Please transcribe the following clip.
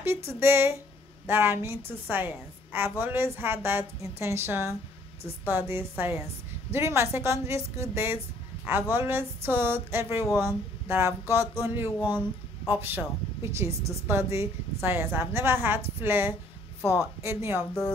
Happy today that I'm into science. I've always had that intention to study science. During my secondary school days, I've always told everyone that I've got only one option, which is to study science. I've never had flair for any of those.